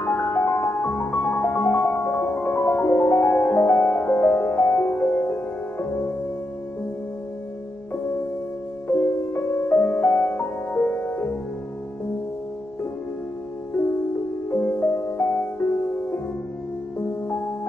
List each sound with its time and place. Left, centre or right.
0.0 s music: left
8.8 s music: left
14.5 s music: left